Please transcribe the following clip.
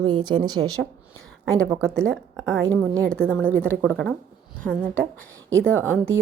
വേവിച്ചതിന് ശേഷം അതിന്റെ പൊക്കത്തിൽ അതിന് മുന്നേ എടുത്ത് നമ്മൾ വിതറി കൊടുക്കണം. എന്നിട്ട് ഇത് തീ.